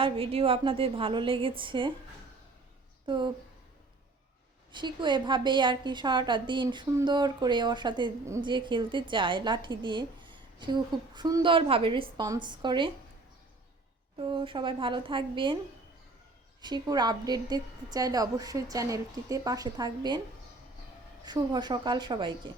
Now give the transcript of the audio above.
Video আপনাদের ভালো লেগেছে। তো শিকু এভাবেই আর কি সারাটা দিন সুন্দর করে ওর সাথে যে খেলতে চায় লাঠি দিয়ে, শিকু খুব সুন্দরভাবে রেসপন্স করে। তো সবাই ভালো থাকবেন। শিকুর আপডেট দেখতে চাইলে অবশ্যই চ্যানেলটিতে পাশে থাকবেন। শুভ সকাল সবাইকে।